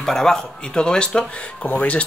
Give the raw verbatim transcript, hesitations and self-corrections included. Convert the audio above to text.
Para abajo. Y todo esto, como veis,